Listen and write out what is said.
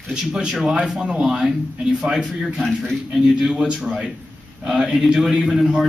That you put your life on the line and you fight for your country and you do what's right, and you do it even in hard.